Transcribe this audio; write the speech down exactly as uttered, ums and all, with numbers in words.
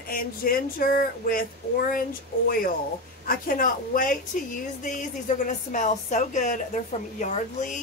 And ginger with orange oil. I cannot wait to use these. These are gonna smell so good. They're from Yardley.